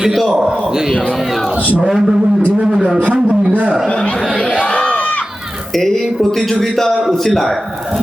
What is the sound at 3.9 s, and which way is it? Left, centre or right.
Speech, left.